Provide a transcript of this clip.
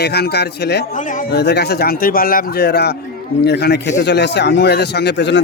এখানকার ছেলে, তো এদের কাছে জানতেই পারলাম যে এরা এখানে খেতে চলে এসেছে। আমিও এদের সঙ্গে পেছনে।